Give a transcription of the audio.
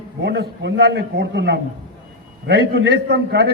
Bonus పొందాలని కోరుతున్నాము. రైతు నేస్తం.